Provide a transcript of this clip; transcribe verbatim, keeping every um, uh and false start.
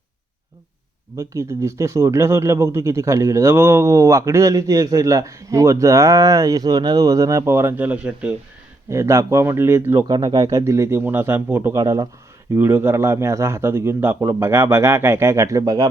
बघ की इथं दिसते सोडल्या सोडल्या बघ तू किती खाली गेले. बघ बघ, वाकडी झाली ती एक साईडला. ही वजन, हा हे सोन्याचं वजन आहे पवारांच्या, लक्षात ठेव. हे दाखवा म्हटले लोकांना काय काय दिले ते म्हणून असं आम्ही फोटो काढायला, व्हिडिओ करायला आम्ही असा हातात घेऊन दाखवलं, बघा बघा काय काय घातले बघा.